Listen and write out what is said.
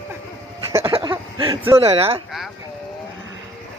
สู้หน่อยนะ ครับผม